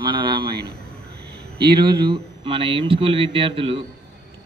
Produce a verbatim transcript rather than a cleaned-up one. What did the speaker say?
మన రామాయణం. ఈరోజు మన ఎయిమ్ స్కూల్ విద్యార్థులు.